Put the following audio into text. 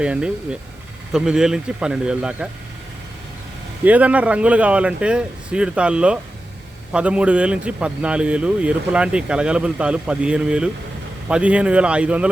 అండి, 9,000 నుంచి 12,000 దాకా. ఏదన్నా రంగులు కావాలంటే సీడ్ తాళ్ళలో 13,000 నుంచి 14,000, ఎరుపు లాంటి కలగలుపుల తాలు 15,000, 15,500.